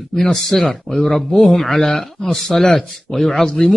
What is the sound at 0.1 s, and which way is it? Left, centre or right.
Speech, centre.